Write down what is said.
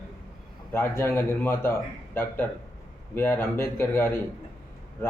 రాజ్యాంగ నిర్మాత doctor BR Ambedkar గారి.